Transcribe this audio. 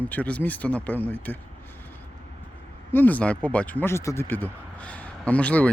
Через місто, напевно, йти. Ну, не знаю, побачу. Може, туди піду. А можливо,